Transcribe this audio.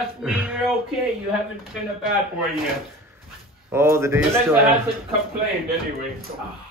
Me, you're okay. You haven't been a bad boy yet. Oh, the day's still young. Melissa hasn't complained anyway. So.